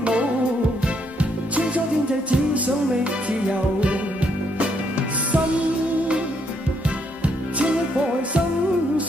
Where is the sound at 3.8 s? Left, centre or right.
Right.